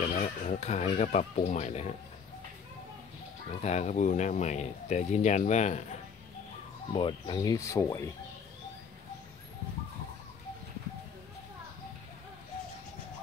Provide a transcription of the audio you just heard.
แต่แล้วหลังคานี่ก็ปรับปรุงใหม่เลยฮะ หลังคาก็บูรณะใหม่แต่ยืนยันว่า โบสถ์หลังนี้สวย